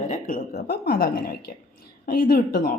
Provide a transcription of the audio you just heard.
വരെ കിളുക്കും. അപ്പം അതങ്ങനെ വയ്ക്കാം. ഇത് ഇട്ട് നോക്കാം.